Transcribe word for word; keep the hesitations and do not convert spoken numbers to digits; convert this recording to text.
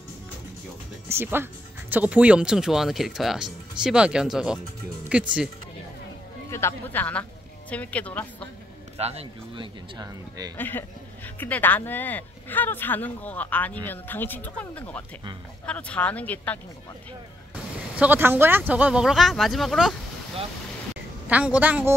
너무 귀여운데? 시바? 저거 보이 엄청 좋아하는 캐릭터야. 시바견 저거. 너무 귀여운데. 그치? 그 나쁘지 않아. 재밌게 놀았어. 나는 유는 괜찮은데. 근데 나는 하루 자는 거 아니면 당일치기 조금 힘든 것 같아. 음. 하루 자는 게 딱인 것 같아. 저거 당고야? 저거 먹으러 가? 마지막으로? 당고 당고.